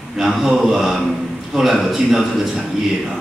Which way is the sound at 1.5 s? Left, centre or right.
Centre.